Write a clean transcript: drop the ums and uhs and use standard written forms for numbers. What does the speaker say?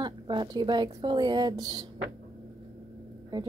Brought to you by ExfoliEdge.